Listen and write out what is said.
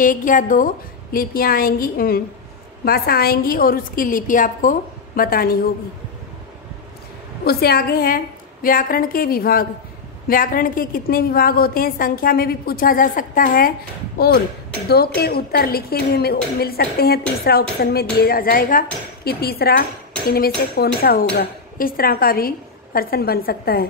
एक या दो लिपियां आएंगी, भाषा आएंगी और उसकी लिपि आपको बतानी होगी। उससे आगे है व्याकरण के विभाग। व्याकरण के कितने विभाग होते हैं, संख्या में भी पूछा जा सकता है और दो के उत्तर लिखे हुए मिल सकते हैं, तीसरा ऑप्शन में दिया जाएगा कि तीसरा इनमें से कौन सा होगा। इस तरह का भी प्रश्न बन सकता है।